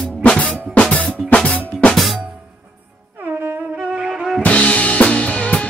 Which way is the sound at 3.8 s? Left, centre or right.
Centre.